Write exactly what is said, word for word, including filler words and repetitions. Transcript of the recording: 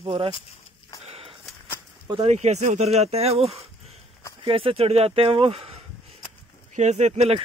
हो रहा है, पता नहीं कैसे उतर जाते हैं वो, कैसे चढ़ जाते हैं वो, कैसे इतने लग।